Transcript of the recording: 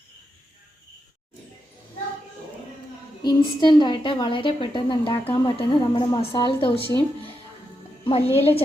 ഇൻസ്റ്റന്റായിട്ട് വളരെ പെട്ടെന്ന് ഉണ്ടാക്കാൻ പറ്റുന്ന നമ്മുടെ മസാല ദോശയും മല്ലിയില.